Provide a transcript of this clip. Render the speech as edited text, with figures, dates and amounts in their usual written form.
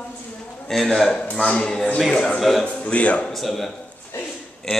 And mommy and Leo. Leo. What's up, man?